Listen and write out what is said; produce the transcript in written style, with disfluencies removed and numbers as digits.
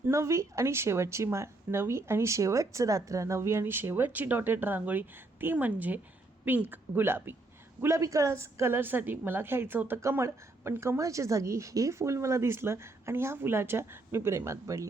नववी आणि शेवटची माळ, नववी आणि शेवटचं रात्र, नववी आणि शेवटची डॉटेड रांगोळी, ती म्हणजे पिंक, गुलाबी. गुलाबी कलरसाठी मला घ्यायचं होतं कमळ, पण कमळाच्या जागी हे फूल मला दिसलं आणि ह्या फुलाच्या मी प्रेमात पडली.